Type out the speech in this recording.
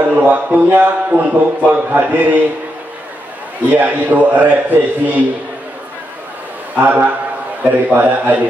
Waktunya untuk menghadiri yaitu resepsi anak daripada Adi.